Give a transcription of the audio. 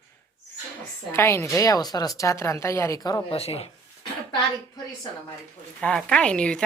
સરસ છે. કાંઈ નહીં, જઈ આવો, સરસ જાત્રાની તૈયારી કરો પછી. તારીખ ફરી છે ને મારી થોડી. હા, કાંઈ નહીં.